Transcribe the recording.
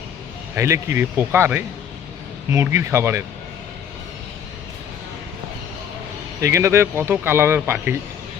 হাইলে কি রে, পোকা রে, মুরগির খাবারের। এখানটাতে কত কালারের পাখি।